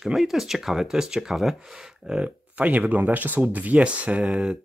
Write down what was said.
No i to jest ciekawe, to jest ciekawe. Fajnie wygląda. Jeszcze są dwie.